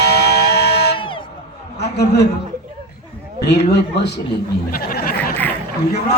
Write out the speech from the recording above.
काय करतोय तू? रेल्वेत बसले मी. एवढा.